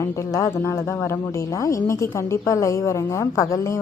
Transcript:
இல்லை, அதனால தான் வர முடியல. இன்றைக்கி கண்டிப்பாக லைவ் வரேங்க. பகல்லையும்.